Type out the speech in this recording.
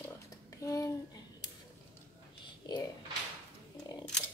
Move the pin and here and.